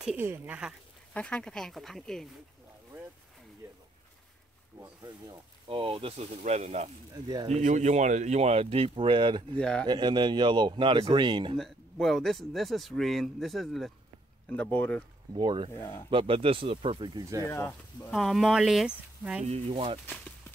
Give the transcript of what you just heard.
ที่อื่นนะคะ ค่อนข้างจะแพงกว่าพันธุ์อื่น Red and yellow. You want red and yellow. Oh, this isn't red enough. Yeah. You want a deep red and then yellow, not a This is green. Well, this is green. This is in the border. Border. Yeah. But this is a perfect example. Yeah. อ๋อ more less, right? You want